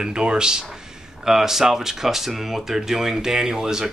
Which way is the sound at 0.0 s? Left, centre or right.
Centre.